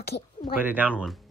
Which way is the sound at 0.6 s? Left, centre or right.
Centre.